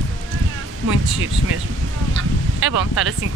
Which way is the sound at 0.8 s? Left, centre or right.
Right.